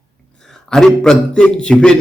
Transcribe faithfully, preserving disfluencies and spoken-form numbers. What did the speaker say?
आणि प्रत्येक जिभेने.